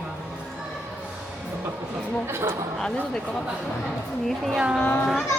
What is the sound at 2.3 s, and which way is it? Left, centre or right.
Speech, right.